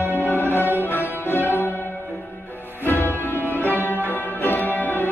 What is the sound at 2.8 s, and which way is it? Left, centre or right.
Music, left.